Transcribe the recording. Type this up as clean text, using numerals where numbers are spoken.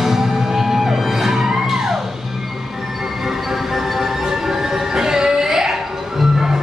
(no speech)